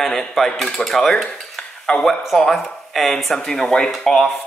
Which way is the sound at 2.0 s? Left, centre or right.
Centre.